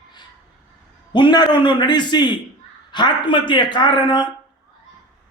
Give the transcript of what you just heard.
ಹುನ್ನಾರವನ್ನು ನಡೆಸಿ ಆತ್ಮಹತ್ಯೆಯ ಕಾರಣ.